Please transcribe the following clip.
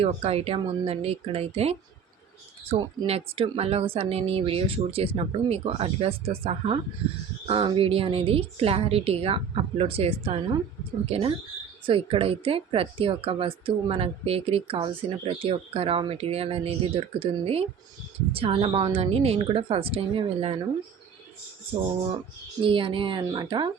ఒక్క ఐటెం ఉందండి ఇక్కడైతే. సో నెక్స్ట్ మళ్ళీ ఒకసారి నేను ఈ వీడియో షూట్ చేసినప్పుడు మీకు అడ్రస్తో సహా వీడియో అనేది క్లారిటీగా అప్లోడ్ చేస్తాను, ఓకేనా? సో ఇక్కడైతే ప్రతి ఒక్క వస్తువు మనకు బేకరీకి కావాల్సిన ప్రతి ఒక్క రా మెటీరియల్ అనేది దొరుకుతుంది. చాలా బాగుందండి. నేను కూడా ఫస్ట్ టైమే వెళ్ళాను. సో ఈ అనే అనమాట.